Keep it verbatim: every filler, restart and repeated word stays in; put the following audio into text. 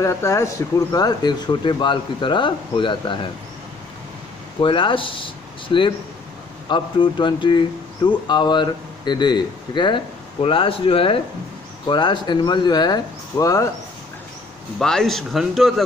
जाता है? सिकुड़ कर एक छोटे बाल की तरह हो जाता है। Koalas sleep up to twenty two hour a day. ठीक है, कोलास जो है, कोलास एनिमल जो है वह बाईस घंटों तक।